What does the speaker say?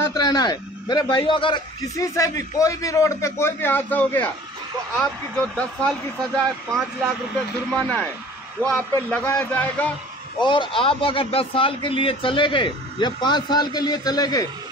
रहना है। मेरे भाइयों, अगर किसी से भी कोई भी रोड पे कोई भी हादसा हो गया तो आपकी जो 10 साल की सजा है, 5 लाख रुपए जुर्माना है, वो आप पे लगाया जाएगा। और आप अगर 10 साल के लिए चले गए या 5 साल के लिए चले गए।